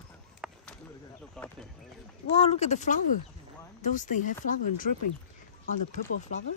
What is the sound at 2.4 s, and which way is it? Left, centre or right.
Speech, left.